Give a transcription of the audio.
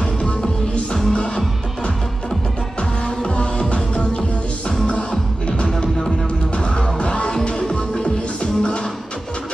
Bilingual single. Bilingual single. Bilingual single.